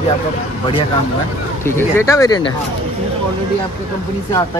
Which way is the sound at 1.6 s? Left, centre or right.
Centre.